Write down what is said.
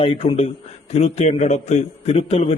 ായിട്ടുണ്ട്. തിരുത്തേണ്ടിടത്ത് തിരുത്തൽ.